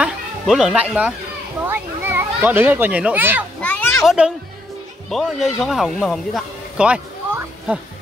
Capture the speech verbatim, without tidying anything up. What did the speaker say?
Bố lửa lạnh mà. Bố đứng đây. Con đứng đây còn nhảy lộn thế. Ô đừng. Bố nhảy xuống hỏng mà hỏng chứ sao. Coi.